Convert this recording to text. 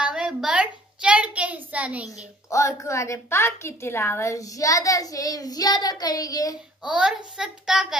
में बढ़ चढ़ के हिस्सा लेंगे और कुरान पाक की तिलावत ज्यादा से ज्यादा करेंगे और सदका।